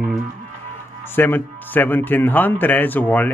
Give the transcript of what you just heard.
1700s were